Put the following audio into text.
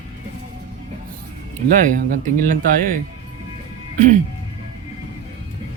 Wala eh, hanggang tingin lang tayo eh.